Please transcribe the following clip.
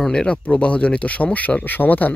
ধরনের প্রবাহজনিত সমস্যার সমাধান।